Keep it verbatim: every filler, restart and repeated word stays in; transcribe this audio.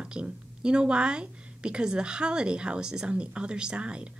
You know why? Because the holiday house is on the other side.